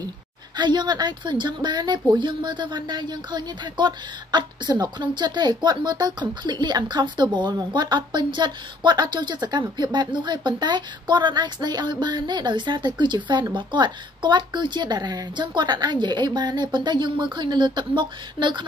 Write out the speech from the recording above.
ហើយយើងអត់អាចធ្វើអញ្ចឹងបានទេព្រោះយើងមើលទៅវ៉ាន់ដាយើងឃើញថាគាត់អត់ស្រណុកក្នុងចិត្តទេគាត់មើលទៅ completely uncomfortable ហ្មងគាត់អត់ពេញចិត្តគាត់អត់ចូលចិត្តសកម្មភាពបែបនោះទេប៉ុន្តែគាត់អត់អាចស្ដីឲ្យបានទេដោយសារតែគឺជា fan របស់គាត់គាត់គឺជាតារាអញ្ចឹងគាត់អត់អាចនិយាយអីបានទេប៉ុន្តែយើងមើលឃើញនៅលើទឹកមុខនៅក្នុង។